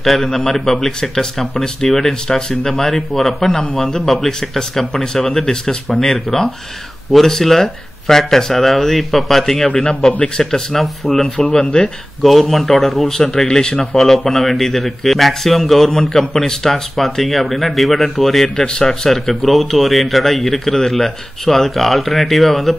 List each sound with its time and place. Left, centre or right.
0.0 s speech: centre
11.5 s speech: centre
12.2 s speech: centre
13.2 s speech: centre
13.7 s speech: centre
18.6 s speech: centre
18.9 s speech: centre